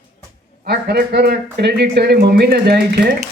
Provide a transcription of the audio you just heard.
આ ખરેખર ક્રેડિટ તો એની મમ્મીને જાય છે.